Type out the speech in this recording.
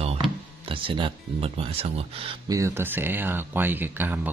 Rồi, ta sẽ đặt mật mã xong rồi. Bây giờ ta sẽ quay cái cam vào.